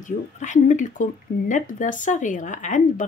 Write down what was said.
راح نمد لكم نبذة صغيرة عن.